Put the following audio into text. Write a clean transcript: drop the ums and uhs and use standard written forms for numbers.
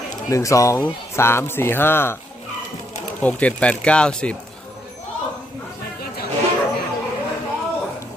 1 2 3 4 5 6 7 8 9 10